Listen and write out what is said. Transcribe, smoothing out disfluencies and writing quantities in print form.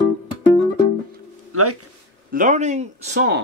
Like learning song.